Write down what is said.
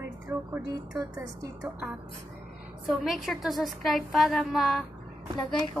May draw ko dito, tas dito apps. So, make sure to subscribe para malagay ko.